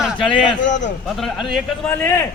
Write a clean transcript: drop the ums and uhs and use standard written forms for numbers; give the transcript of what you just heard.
40, 15. अरे एकच माल आहे.